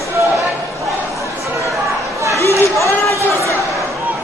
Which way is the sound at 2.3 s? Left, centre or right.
Left.